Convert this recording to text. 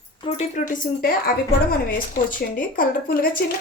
Frutti fruttis ఉంటే అవి కూడా మనం వేసుకోవచ్చు అండి. కలర్ఫుల్గా చిన్న.